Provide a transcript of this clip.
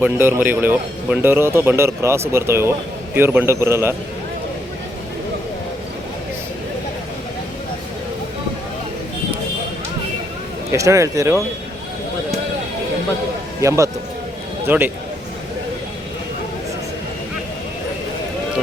ಬಂಡೂರು ಮರಿಗಳು ಇವು. ಬಂಡೂರು ಅಥವಾ ಬಂಡೂರು ಕ್ರಾಸ್ ಬರ್ತವೆ ಇವು. ಪ್ಯೂರ್ ಬಂಡೂರು ಬರಲ್ಲ. ಎಷ್ಟು ಹೇಳ್ತೀರಿ? 80 ಜೋಡಿ.